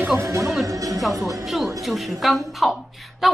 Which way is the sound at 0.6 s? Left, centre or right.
Right.